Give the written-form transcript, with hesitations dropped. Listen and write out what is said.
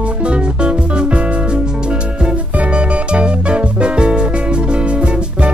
(no speech)